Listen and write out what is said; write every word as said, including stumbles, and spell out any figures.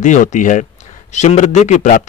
होती है। समृद्धि की प्राप्ति।